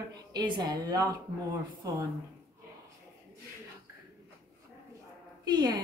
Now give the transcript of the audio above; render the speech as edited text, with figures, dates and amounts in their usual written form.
Is a lot more fun. Look. The end.